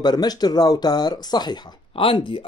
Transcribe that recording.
برمجة الراوتر صحيحة. عندي.